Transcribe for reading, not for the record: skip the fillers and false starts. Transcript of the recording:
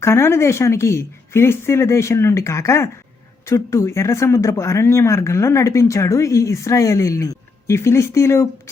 కనాను దేశానికి ఫిలిష్తీయుల దేశం నుండి కాక చుట్టూ ఎర్ర సముద్రపు అరణ్య మార్గంలో నడిపించాడు ఈ ఇశ్రాయేలీల్ని. ఈ ఫిలిష్తీయులు.